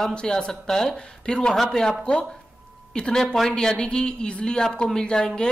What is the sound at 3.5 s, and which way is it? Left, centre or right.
A man's voice, centre.